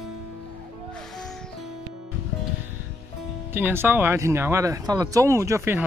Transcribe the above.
今天上午还挺凉快的，到了中午就非常。